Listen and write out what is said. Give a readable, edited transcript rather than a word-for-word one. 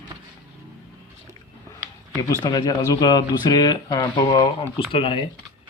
हे पुस्तकाचे अजून दुसरे पुस्तक आहे.